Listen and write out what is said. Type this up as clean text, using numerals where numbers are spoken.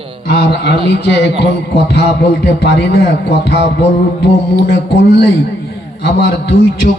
আর আমি যে এখন কথা বলতে পারি না, কথা বলবো মনে করলেই আমার দুই চোখ।